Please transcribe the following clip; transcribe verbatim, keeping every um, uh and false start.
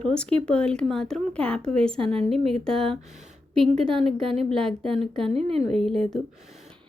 Swarovski పర్ల్కి మాత్రం cap వేసానండి. మిగతా పింక్ దానికి కానీ బ్లాక్ దానికి కానీ నేను వేయలేదు.